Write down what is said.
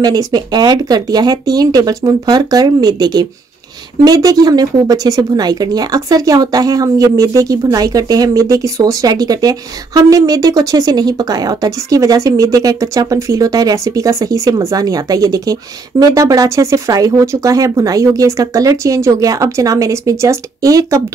मैंने इसमें ऐड कर दिया है 3 टेबलस्पून भर कर मैदे के। मैदे की हमने खूब अच्छे से भुनाई करनी है। अक्सर क्या होता है, हम ये मैदे की भुनाई करते हैं, मैदे की सॉस रेडी करते हैं, हमने मैदे को अच्छे से नहीं पकाया होता, जिसकी वजह से मैदे का एक कच्चापन फील होता है, रेसिपी का सही से मज़ा नहीं आता। ये देखें मैदा बड़ा अच्छे से फ्राई हो चुका है, भुनाई हो गया, इसका कलर चेंज हो गया। अब जनाब मैंने इसमें जस्ट 1 कप।